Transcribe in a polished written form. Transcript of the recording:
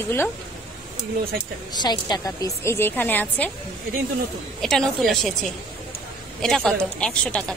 এগুলো 60 টাকা। 60 টাকা পিস। এই যে এখানে আছে, এটা কিন্তু নতুন, এটা নতুন এসেছে। এটা কত? 100 টাকা।